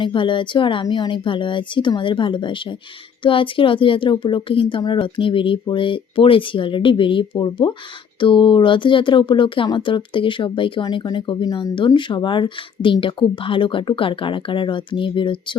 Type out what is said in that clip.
অনেক ভালো আছো আর আমি অনেক ভালো আছি তোমাদের ভালোবাসায়। তো আজকে রথযাত্রা উপলক্ষে কিন্তু আমরা রথ নিয়ে বেরিয়ে পড়েছি, অলরেডি বেরিয়ে পড়বো। তো রথযাত্রা উপলক্ষে আমার তরফ থেকে সবাইকে অনেক অনেক অভিনন্দন। সবার দিনটা খুব ভালো কাটুক। আর কারা কারা রথ নিয়ে বেরোচ্ছ?